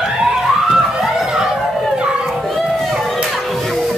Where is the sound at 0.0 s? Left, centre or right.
Centre.